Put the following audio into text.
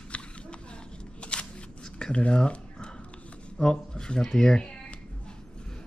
Let's cut it out. Oh, I forgot the ear.